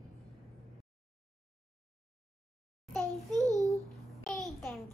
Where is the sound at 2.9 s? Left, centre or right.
Centre.